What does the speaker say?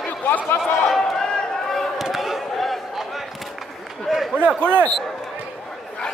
Corner, corner.